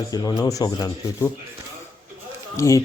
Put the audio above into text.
Kilo 900 ગ્રામ થયું હતું. એ.